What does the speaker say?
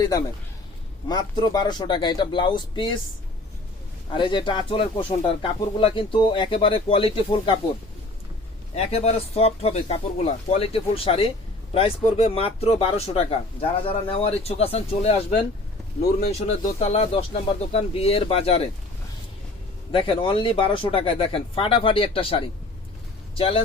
দামে মাত্র 1200 টাকা। এটা ব্লাউজ পিস, আর এই যে এটা আঁচলের পোর্শনটার কাপড়গুলা কিন্তু একেবারে কোয়ালিটিফুল কাপড়, একেবারে সফট হবে কাপড়গুলা, কোয়ালিটিফুল শাড়ি। প্রাইস পড়বে মাত্র 1200 টাকা। যারা যারা নেওয়ার ইচ্ছুক আছেন চলে আসবেন নূর ম্যানশনের দোতলা 10 নম্বর দোকান বিয়ের বাজারে। দেখেন অনলি 1200 টাকায় দেখেন ফাটাফাটি একটা শাড়ি, চ্যালেঞ্জ।